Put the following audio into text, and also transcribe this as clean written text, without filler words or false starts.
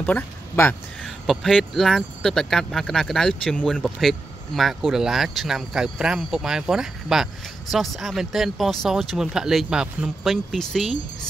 ប្អូនណាបាទប្រភេទឡានទើបតែកាត់បានក្តៅក្តៅជាមួយនឹងប្រភេទម៉ាកកូដឡាឆ្នាំ95ពុកម៉ែបងប្អូនណាបាទស្រស់ស្អាតមែនទែនពណ៌សជាមួយផ្លាកលេខបាទភ្នំពេញ PC។